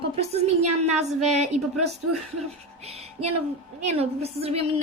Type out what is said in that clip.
Po prostu zmieniłam nazwę i po prostu. Nie no, po prostu zrobiłam inne.